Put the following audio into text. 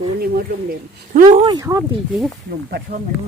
รู้นี่มดลมเหลม โอ้ยหอมจริง หลุมผัดท่อมัน